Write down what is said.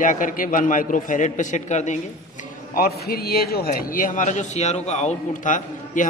जा करके 1 माइक्रोफैरेड पे सेट कर देंगे। और फिर ये जो है, ये हमारा जो CRO का आउटपुट था, ये।